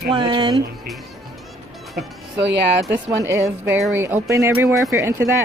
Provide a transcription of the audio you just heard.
One. So yeah, this one is very open everywhere if you're into that.